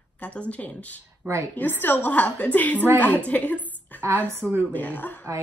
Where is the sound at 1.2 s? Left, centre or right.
Right.